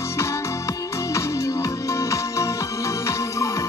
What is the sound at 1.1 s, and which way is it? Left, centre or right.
Music, left.